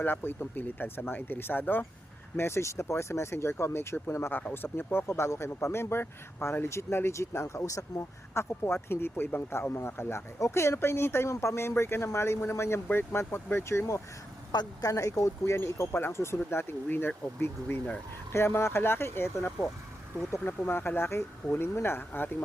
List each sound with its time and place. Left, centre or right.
0.0 s speech: left
2.3 s speech: left
4.3 s speech: left
14.9 s speech: left
15.5 s speech: left
18.3 s speech: left